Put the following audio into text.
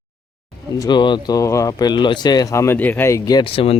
જો તો આ પેલો છે, સામે દેખાય ગેટ છે.